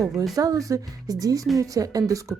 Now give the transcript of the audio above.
Залози здійснюється ендоскопічне.